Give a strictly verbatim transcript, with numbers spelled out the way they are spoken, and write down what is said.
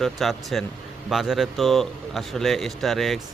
চাচ্ছেন, বাজারে তো আসলে স্টার এক্স।